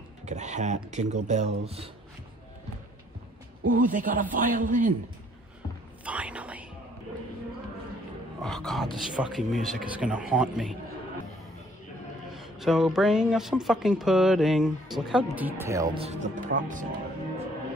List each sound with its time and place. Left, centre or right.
0.3 s speech: centre
3.6 s speech: right
6.0 s whispering: centre
8.4 s speech: centre
12.4 s speech: centre; by 16.8 s right